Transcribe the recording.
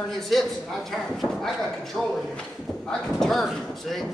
His hips and I turn. I got control of him. I can turn him, see?